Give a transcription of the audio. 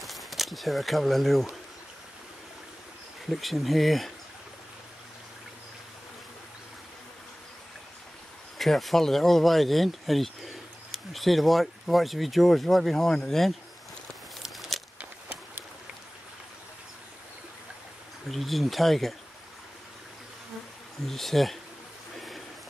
Just have a couple of little flicks in here. Trout followed that all the way then, and he see the whites of his jaws right behind it then. But he didn't take it. He just